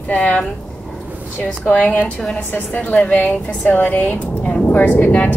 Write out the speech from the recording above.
Them. She was going into an assisted living facility and of course could not